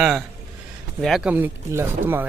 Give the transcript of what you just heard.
Vacuum இல்லை சுத்தமாக.